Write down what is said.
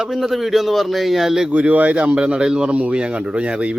അപ്പോൾ ഇന്നത്തെ വീഡിയോ എന്ന് പറഞ്ഞു കഴിഞ്ഞാൽ ഗുരുവായൂർ അമ്പലനടയിൽ എന്ന് പറഞ്ഞ മൂവി ഞാൻ കണ്ടു. ഞാൻ റിവ്യൂ.